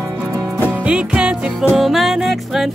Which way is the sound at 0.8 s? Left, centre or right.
Centre.